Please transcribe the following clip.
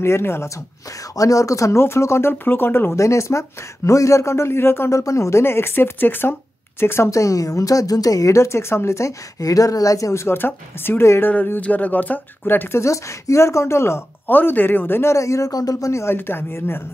हेर्नेवाला छौँ। अनि अर्को छ no flow control, flow control हुँदैन यसमा। No error control, error control पनि हुँदैन, accept checksum, checksum चाहिँ हुन्छ, जुन चाहिँ हेडर चेकसमले चाहिँ हेडरलाई चाहिँ युज गर्छ, स्युडो हेडरहरू युज गरेर गर्छ, कुरा ठिक छ। जस इरर कन्ट्रोल अरू धेरै हुँदैन र इरर कन्ट्रोल पनि अहिले त हामी हेर्ने।